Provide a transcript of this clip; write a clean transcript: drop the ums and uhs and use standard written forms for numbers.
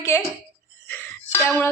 Cake, त्यामुळं.